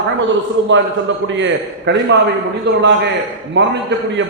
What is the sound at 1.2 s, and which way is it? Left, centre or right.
A man's voice, right.